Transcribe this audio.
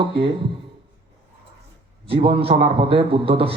Jibon solar pode Buddho